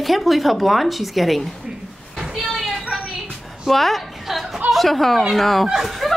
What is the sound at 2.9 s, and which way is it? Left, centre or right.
Music, centre.